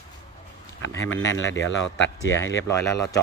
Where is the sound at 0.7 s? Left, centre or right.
Left.